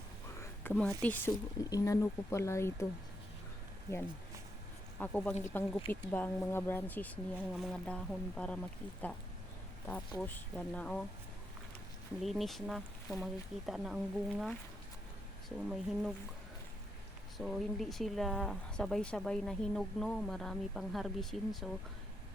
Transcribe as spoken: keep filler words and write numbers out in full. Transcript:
Kamatis. So, inano ko pala ito. Yan. Ako bang ipanggupit ba ang mga branches niya, nga mga dahon para makita. Tapos, yan na oh. Linis na. So, makikita na ang bunga. So, may hinog. So, hindi sila sabay-sabay na hinog, no. Marami pang harvestin. So,